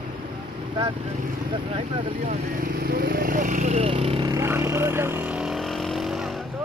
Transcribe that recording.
دسنا سی پیدل ہی آن ڈئے۔